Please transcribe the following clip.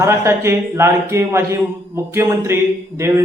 महाराष्ट्राचे लाडके माजी मुख्यमंत्री देवेंद्र.